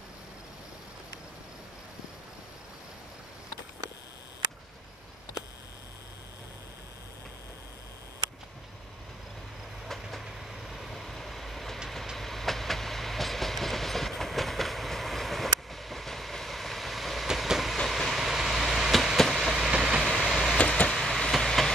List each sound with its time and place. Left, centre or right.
10.2 s train: centre
17.7 s vehicle: centre
19.1 s train: centre
19.7 s vehicle: centre
20.0 s vehicle: centre
20.5 s a sound: centre
20.9 s vehicle: centre
21.3 s train: centre